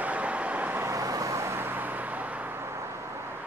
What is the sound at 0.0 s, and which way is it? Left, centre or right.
Vehicle, centre.